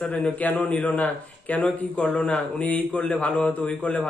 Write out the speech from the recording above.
কেন নিল না, কেন কি করলো না, উনি এই করলে ভালো হতো, ওই করলে।